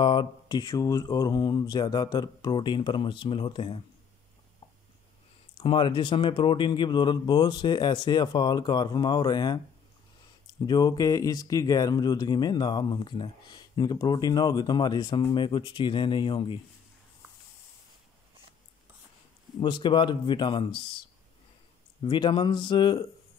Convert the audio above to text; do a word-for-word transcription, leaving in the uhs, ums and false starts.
Tissues और खून ज़्यादातर प्रोटीन पर मुश्तमिल होते हैं। हमारे जिस्म में प्रोटीन की बदौलत बहुत से ऐसे अफ़आल कारफरमा हो रहे हैं जो कि इसकी गैर मौजूदगी में नामुमकिन है। इनके प्रोटीन ना होगी तो हमारे जिस्म में कुछ चीज़ें नहीं होंगी। उसके बाद विटामिन्स। विटामिन्स।